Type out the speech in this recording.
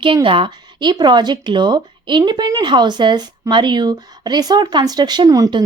ముఖ్యంగా ఈ ప్రాజెక్ట్లో ఇండిపెండెంట్ హౌసెస్ మరియు రిసార్ట్ కన్స్ట్రక్షన్ ఉంటుంది.